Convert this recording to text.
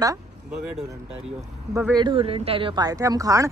बवेड हुरंटेरियो। बवेड हुरंटेरियो पाए थे हम खान।